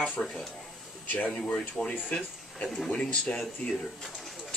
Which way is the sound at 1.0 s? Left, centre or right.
Left.